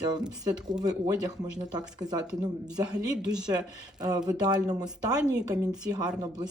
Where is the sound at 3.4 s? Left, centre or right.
Centre.